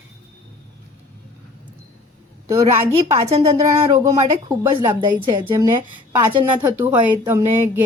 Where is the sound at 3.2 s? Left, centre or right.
Right.